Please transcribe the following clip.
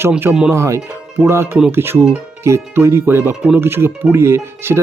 চমচম মনে হয় পোড়া কোনো কিছুকে তৈরি করে বা কোনো কিছুকে পুড়িয়ে সেটা।